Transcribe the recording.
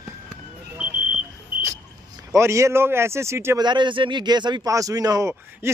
और ये लोग ऐसे सीटियाँ बजा रहे हैं जैसे इनकी गैस अभी पास हुई ना हो। ये।